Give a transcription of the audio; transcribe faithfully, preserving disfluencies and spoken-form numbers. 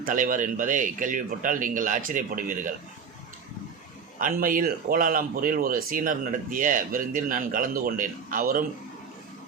தலைவர் என்பதை கேள்விப்பட்டால் நீங்கள் ஆச்சரியப்படுவீர்கள். அண்மையில் கோலாலம்பூரில் ஒரு சீனர் நடத்திய விருந்தில் நான் கலந்து கொண்டேன். அவரும்.